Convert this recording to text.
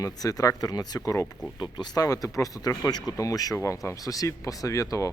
На цей трактор, на цю коробку. Тобто ставити просто трьохточку, тому що вам там сусід посоветував.